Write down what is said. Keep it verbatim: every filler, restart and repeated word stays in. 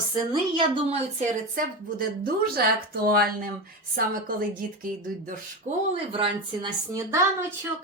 Восени, я думаю, цей рецепт буде дуже актуальним, саме коли дітки йдуть до школи, вранці на сніданочок.